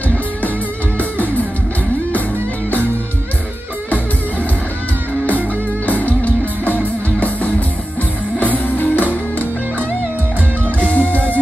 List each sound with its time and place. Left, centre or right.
0.9 s music: left
5.9 s music: left